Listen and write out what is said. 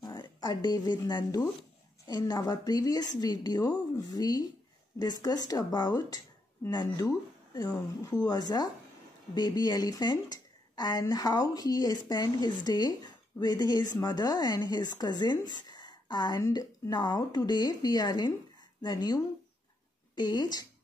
A Day with Nandoo. In our previous video, we discussed about Nandoo, who was a baby elephant, and how he spent his day with his mother and his cousins. And now today we are in the new page.